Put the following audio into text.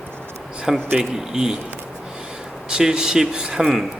3 빼기 2, 73.